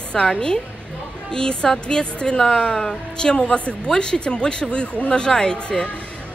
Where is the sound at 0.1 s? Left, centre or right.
Centre.